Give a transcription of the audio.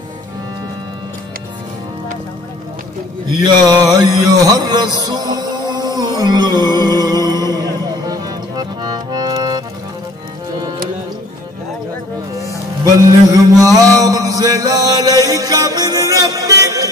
يا أيها الرسول بلغ ما أنزل إليك من ربك۔